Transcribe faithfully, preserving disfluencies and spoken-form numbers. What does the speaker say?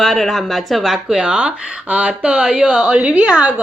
조화를 한번 맞춰봤고요. 어, 또 이 올리비아하고.